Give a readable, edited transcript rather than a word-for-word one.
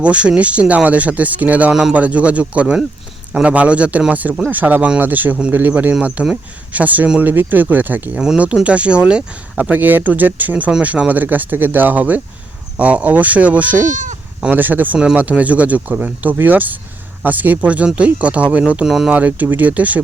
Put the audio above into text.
অবশ্যই নিশ্চিন্তে আমাদের সাথে স্ক্রিনে দেওয়া নাম্বারে যোগাযোগ করবেন। আমরা ভালো জাতের মাছের পোনা সারা বাংলাদেশে হোম ডেলিভারির মাধ্যমে সাশ্রয়ী মূল্যে বিক্রয় করে থাকি। এমন নতুন চাষি হলে আপনাকে A to Z information আমাদের কাছ থেকে দেওয়া হবে। অবশ্যই অবশ্যই আমাদের সাথে ফোনের মাধ্যমে যোগাযোগ করবেন। তো ভিউয়ার্স, আজকে এই পর্যন্তই। কথা হবে নতুন অন্য আরেকটি ভিডিওতে। সে